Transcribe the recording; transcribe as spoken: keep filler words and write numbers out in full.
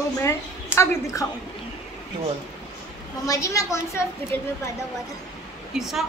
मैं आगे दिखाऊंगी। मम्मा जी, मैं कौन से हॉस्पिटल में पैदा हुआ था? ईसा।